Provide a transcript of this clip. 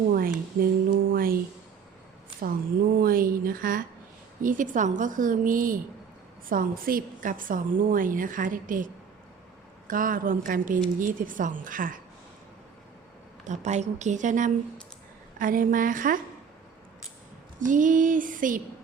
วย 1 หน่วย 2 หน่วยนะคะ 22 ก็คือมี 2 10 กับ 2 หน่วยนะคะเด็กๆ ก็รวมกันเป็น 22 ค่ะ ต่อไปครูเก๋จะนำอะไรมาคะ20